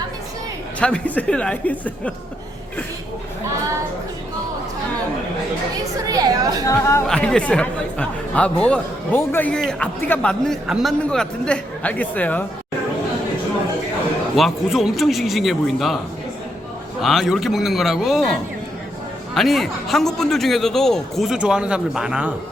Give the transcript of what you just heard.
참이슬 알겠어요. 아, 그리고 저는 이슬이에요. 알겠어요. 아, 뭔가 이게 앞뒤가 안 맞는 것 같은데 알겠어요. 와, 고수 엄청 싱싱해 보인다. 아, 요렇게 먹는 거라고? 아니, 한국 분들 중에서도 고수 좋아하는 사람들 많아.